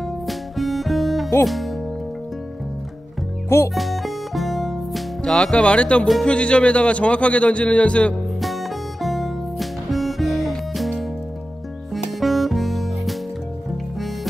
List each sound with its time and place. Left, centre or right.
0.0 s music: centre
1.4 s speech: centre
3.4 s music: left
3.7 s music: centre
5.2 s a man's voice: centre
8.4 s music: centre